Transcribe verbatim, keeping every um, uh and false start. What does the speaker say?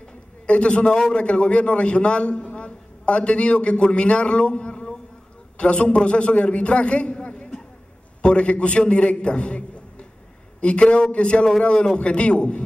Esta es una obra que el gobierno regional ha tenido que culminarlo tras un proceso de arbitraje por ejecución directa. Y creo que se ha logrado el objetivo.